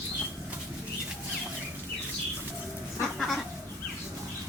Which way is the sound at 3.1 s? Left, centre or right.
Centre.